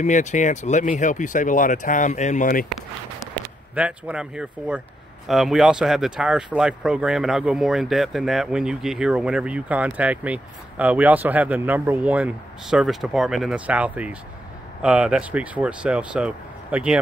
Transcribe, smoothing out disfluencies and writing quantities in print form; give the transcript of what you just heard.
Give me a chance. Let me help you save a lot of time and money. That's what I'm here for. We also have the Tires for Life program, and I'll go more in depth in that when you get here or whenever you contact me. We also have the #1 service department in the Southeast. That speaks for itself. So again,